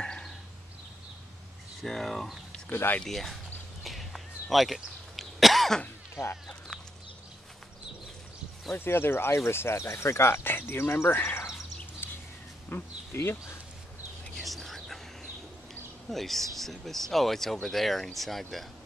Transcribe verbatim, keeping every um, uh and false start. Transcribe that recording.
So it's a good idea. I like it. Cat. Where's the other iris at? I forgot. Do you remember? Hmm? Do you? I guess not. Really, it was, oh, it's over there inside the.